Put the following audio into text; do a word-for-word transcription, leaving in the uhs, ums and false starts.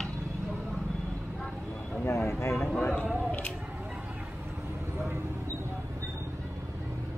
Nhà này hay lắm.